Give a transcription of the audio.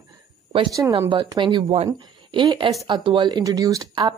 Question number 21. A.S. Atwal introduced app